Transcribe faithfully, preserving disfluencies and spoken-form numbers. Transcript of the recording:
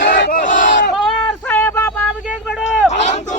पवार साहेब, आप आगे बढ़ो.